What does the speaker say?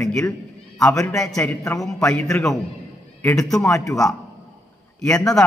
എങ്കിൽ അവരുടെ ചരിത്രവും പൈതൃകവും എടുത്തു മാറ്റുക എന്നതാണ്.